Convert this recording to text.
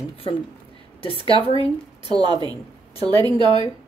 From discovering to loving, to letting go.